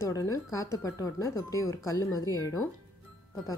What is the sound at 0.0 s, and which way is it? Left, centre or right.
Speech, centre.